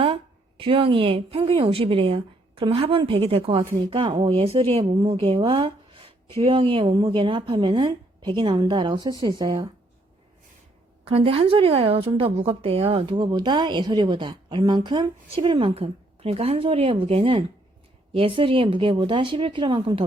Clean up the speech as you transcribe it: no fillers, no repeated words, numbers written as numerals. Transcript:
규영이의 평균이 50이래요. 그러면 합은 100이 될 것 같으니까 예슬이의 몸무게와 규영이의 몸무게는 합하면은 100이 나온다라고 쓸 수 있어요. 그런데 한솔이가요, 좀 더 무겁대요. 누구보다? 예솔이보다. 얼만큼? 11만큼. 그러니까 한솔이의 무게는 예슬이의 무게보다 11kg만큼 더